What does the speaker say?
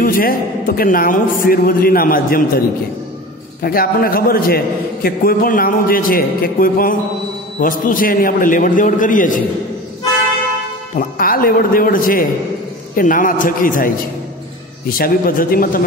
છે તો કે નાણું ફેરબદલીના માધ્યમ તરીકે, કારણ કે આપણને ખબર છે કે કોઈ પણ નાણું જે છે કે કોઈ પણ વસ્તુ છે એની આપણે લેવડ દેવડ કરીએ છીએ, પણ આ લેવડ દેવડ છે એ નાણાં થકી થાય છે. હિસાબી પદ્ધતિમાં તમે